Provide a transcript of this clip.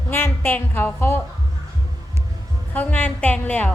งานแต่งเขา เขางานแต่งแล้ว